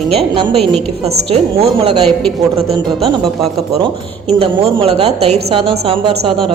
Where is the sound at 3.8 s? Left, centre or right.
Right.